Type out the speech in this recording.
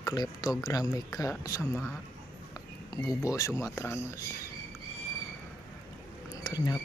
Kleptogrammica sama Bubo sumatranus. Ternyata.